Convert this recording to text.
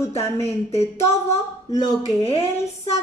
Absolutamente todo lo que él sabía.